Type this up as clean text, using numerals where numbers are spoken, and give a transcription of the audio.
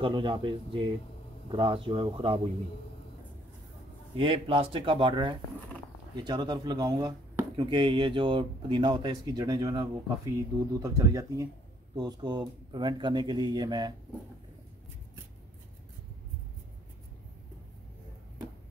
कर लूँ जहाँ पे ये ग्रास जो है वो ख़राब हुई हुई है। ये प्लास्टिक का बॉर्डर है, ये चारों तरफ लगाऊंगा क्योंकि ये जो पुदीना होता है इसकी जड़ें जो है ना वो काफ़ी दूर दूर तक चली जाती हैं, तो उसको प्रिवेंट करने के लिए ये मैं।